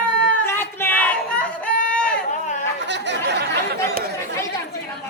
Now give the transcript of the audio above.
Black man. Guy காமிச்சுக்கிறான்.